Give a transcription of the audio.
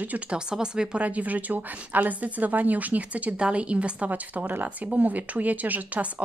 Życiu, czy ta osoba sobie poradzi w życiu, ale zdecydowanie już nie chcecie dalej inwestować w tą relację, bo mówię, czujecie, że czas